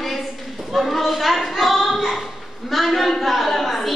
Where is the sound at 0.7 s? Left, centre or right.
Centre.